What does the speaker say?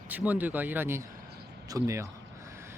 팀원들과 일하니 좋네요.